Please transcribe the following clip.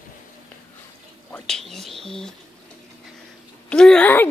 What is he?